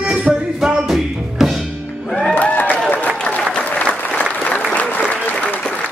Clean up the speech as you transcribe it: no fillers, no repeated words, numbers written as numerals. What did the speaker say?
Raised by me.